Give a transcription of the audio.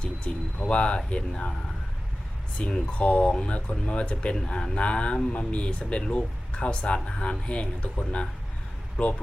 จริงๆ เพราะว่าเห็นสิ่งของนะคน ไม่ว่าจะเป็นน้ำ บะหมี่สำเร็จรูป ข้าวสารอาหารแห้งนะทุกคนนะ รวบ